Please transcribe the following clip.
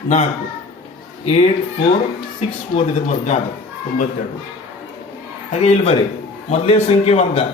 4, 8464 ಇದ್ರ ವರ್ಗ ಆಗುತ್ತೆ 92. ಹಾಗೆ ಇಲ್ಲಿ ಬರೀ ಮೊದಲೇ ಸಂಖ್ಯೆ ವರ್ಗ.